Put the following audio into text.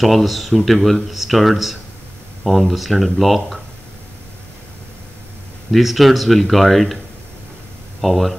Install the suitable studs on the cylinder block. These studs will guide our